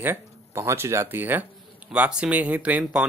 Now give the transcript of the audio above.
है, पहुंच जाती है। वापसी में यही ट्रेन।